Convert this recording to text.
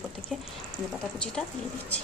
উপর থেকে ধনে পাতা কুচিটা দিয়ে দিচ্ছি।